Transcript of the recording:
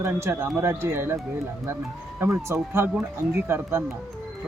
रामराज्य यायला वेळ लागणार नाही. त्यामुळे चौथा गुण अंगीकारताना.